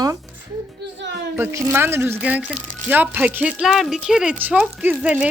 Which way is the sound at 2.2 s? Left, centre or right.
Right.